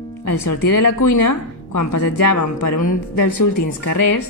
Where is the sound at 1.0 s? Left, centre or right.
Left.